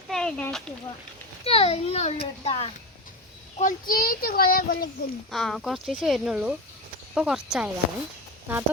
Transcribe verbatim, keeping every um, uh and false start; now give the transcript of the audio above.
ആ, കുറച്ച് വരുന്നുള്ളൂ. ഇപ്പോൾ കുറച്ചായതാണ്. നേരത്തെ.